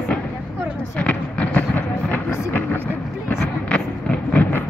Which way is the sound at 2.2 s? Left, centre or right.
Left.